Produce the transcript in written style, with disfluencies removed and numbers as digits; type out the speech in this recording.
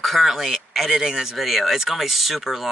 Currently editing this video. It's gonna be super long.